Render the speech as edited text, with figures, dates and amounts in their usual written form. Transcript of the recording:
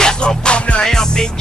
Yes, I'm from the Hampton.